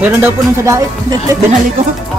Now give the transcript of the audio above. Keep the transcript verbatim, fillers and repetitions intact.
Meron daw po nung sa dait. Binalik ko.